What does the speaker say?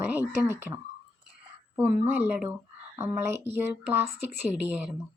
Item വെക്കണം. അപ്പോൾ ഒന്നുമല്ലടോ, നമ്മളെ ഈ ഒരു പ്ലാസ്റ്റിക് ചെടിയായിരുന്നു.